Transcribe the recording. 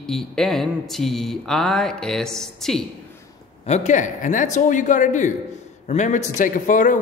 Okay, and that's all you got to do. Remember to take a photo.